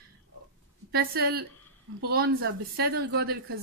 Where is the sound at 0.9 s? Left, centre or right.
Right.